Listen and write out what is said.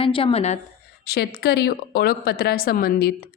मनात शेतकरी ओळखपत्रासंबंधित.